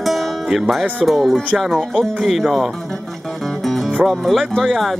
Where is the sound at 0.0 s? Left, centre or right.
Centre.